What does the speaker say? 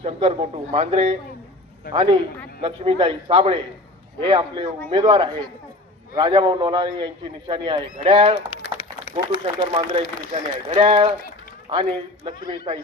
शंकर गोटू मांजरे आणि लक्ष्मीताई साबळे हे आपले उमेदवार आहेत. राजाभाऊ नोलाने यांची निशाणी आहे घड्याळ, गोटू शंकर मांजरे यांची निशाणी आहे घड्याळ आणि लक्ष्मीताई.